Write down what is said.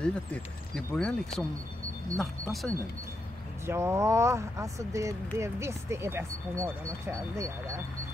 Livet, det börjar liksom natta sig nu. Ja, alltså visst det är bäst på morgon och kväll, det är det.